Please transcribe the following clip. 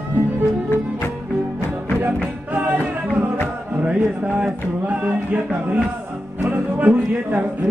Por ahí está estorbando un Jetta gris. Un Jetta gris.